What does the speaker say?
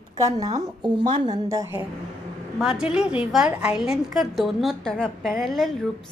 का नाम उमानंद है। माजुली रिवर आइलैंड का दोनों तरफ पैरेलल रूप।